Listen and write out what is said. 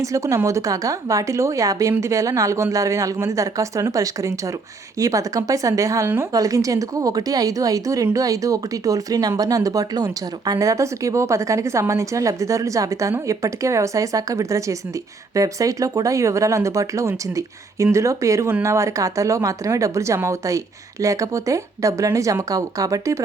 లకు నమోదు కాగా వాటిలో 58,464 మంది దరఖాస్తులను పరిష్కరించారు. ఈ పథకంపై సందేహాలను తొలగించేందుకు 155251 టోల్ ఫ్రీ నంబర్ను అందుబాటులో ఉంచారు. అన్నదాత సుఖీభవ పథకానికి సంబంధించిన లబ్ధిదారుల జాబితాను ఇప్పటికే వ్యవసాయ శాఖ విడుదల చేసింది. వెబ్సైట్లో కూడా ఈ వివరాలు అందుబాటులో ఉంచింది. ఇందులో పేరు ఉన్న వారి ఖాతాలో మాత్రమే డబ్బులు జమ అవుతాయి. లేకపోతే డబ్బులన్నీ జమ కావు. కాబట్టి.